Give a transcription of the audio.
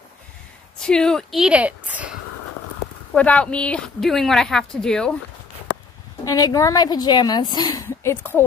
to eat it without me doing what I have to do. And ignore my pajamas. It's cold.